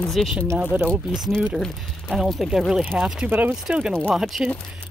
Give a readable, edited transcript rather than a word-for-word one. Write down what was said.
Transition now that Obi's neutered. I don't think I really have to, but I was still going to watch it.